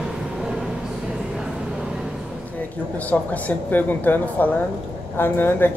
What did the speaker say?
Aqui o pessoal fica sempre perguntando, falando. A Nanda.